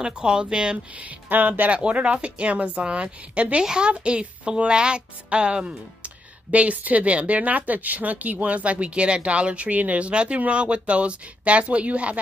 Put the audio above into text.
To call them, that I ordered off of Amazon, and they have a flat base to them. They're not the chunky ones like we get at Dollar Tree, and there's nothing wrong with those. That's what you have.